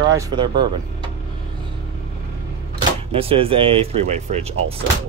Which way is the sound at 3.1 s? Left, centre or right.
Centre.